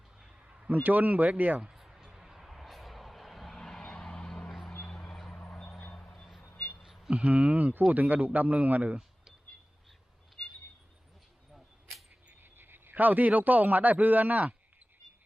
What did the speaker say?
มันชนเบรกเดียว พูดถึงกระดูกดำเลยมาเลย เข้าที่ลูกโต้ออกมาได้เปลือนนะ